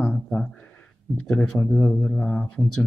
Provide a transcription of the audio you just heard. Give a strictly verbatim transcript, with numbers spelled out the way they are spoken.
Il telefono è dotato della funzione.